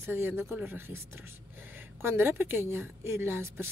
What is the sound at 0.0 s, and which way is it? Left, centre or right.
Speech, right.